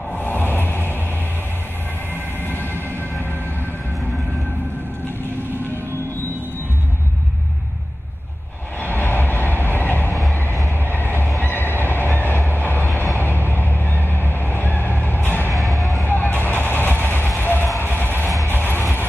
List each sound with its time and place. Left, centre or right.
0.1 s a sound: left
2.4 s train: left
8.8 s train: left
10.9 s honk: left
11.3 s neigh: left
12.1 s train: left
13.5 s vehicle: left
15.5 s music: centre
16.0 s music: left
16.4 s vehicle: left
17.4 s music: left